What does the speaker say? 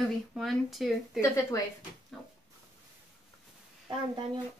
Movie. 1, 2, 3. The Fifth Wave. Nope. Done, Daniel.